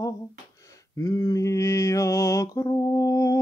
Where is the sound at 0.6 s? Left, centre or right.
Left.